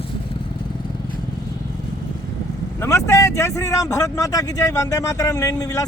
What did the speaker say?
నమస్తే, జై శ్రీరామ్, భరత్ మాతాకి జై, వందే మాతరం. నేను మీ విలాస్.